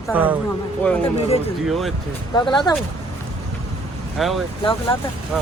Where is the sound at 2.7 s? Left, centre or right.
Centre.